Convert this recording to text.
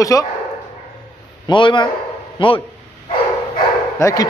Xuống. Ngồi mà. Ngồi. Đấy, kịp.